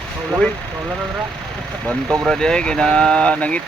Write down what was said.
Uy. Kaulanan ra. Bantog ra di ay kina nangit.